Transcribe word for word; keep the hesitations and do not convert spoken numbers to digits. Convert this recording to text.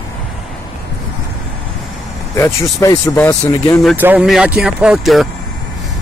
That's your Spacer bus, and again, they're telling me I can't park there.